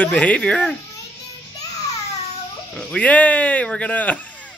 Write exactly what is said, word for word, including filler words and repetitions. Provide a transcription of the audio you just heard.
Good behavior. Yay, we're gonna...